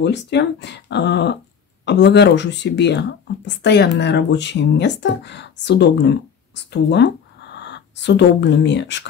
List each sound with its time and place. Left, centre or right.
0.0 s speech: left